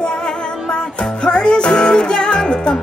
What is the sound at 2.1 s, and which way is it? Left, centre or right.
Music, left.